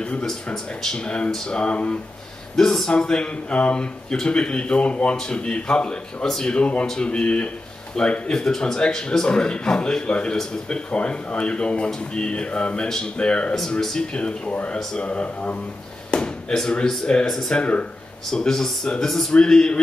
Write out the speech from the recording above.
Do this transaction, and this is something you typically don't want to be public. Also, you don't want to be, like, if the transaction is already public, like it is with Bitcoin, you don't want to be mentioned there as a recipient or as a sender. So this is really,